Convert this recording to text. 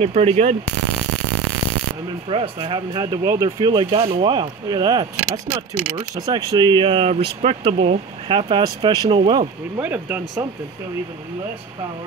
Pretty good. I'm impressed. I haven't had the welder feel like that in a while. Look at that. That's not too worse. That's actually a respectable half-ass professional weld. We might have done something. Feel even less power.